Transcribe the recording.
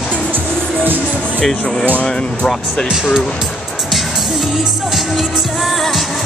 Asia One, Rocksteady Crew.